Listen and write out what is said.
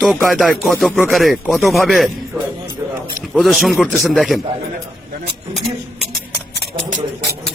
কায়দায়, কত প্রকারে, কতভাবে প্রদর্শন করতেছেন দেখেন।